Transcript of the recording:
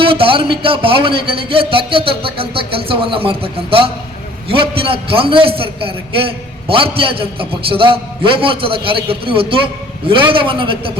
ಧಾರ್ಮಿಕ ಭಾವನೆಗಳಿಗೆ ಧಕ್ಕೆ ತರ್ತಕ್ಕಂಥ ಕೆಲಸವನ್ನ ಮಾಡ್ತಕ್ಕಂಥ ಇವತ್ತಿನ ಕಾಂಗ್ರೆಸ್ ಸರ್ಕಾರಕ್ಕೆ ಭಾರತೀಯ ಜನತಾ ಪಕ್ಷದ ಯುವ ಮೋರ್ಚಾದ ಕಾರ್ಯಕರ್ತರು ಇವತ್ತು ವಿರೋಧವನ್ನು ವ್ಯಕ್ತಪಡಿಸಿ.